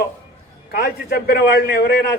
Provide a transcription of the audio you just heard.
కాల్చి చంపిన వాళ్ళని ఎవరైనా.